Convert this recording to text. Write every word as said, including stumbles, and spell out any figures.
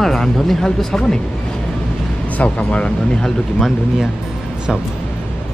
ৰান্ধনীশালটো চাব নেকি? চাওক, আমাৰ ৰান্ধনীশালটো কিমান ধুনীয়া, চাওক।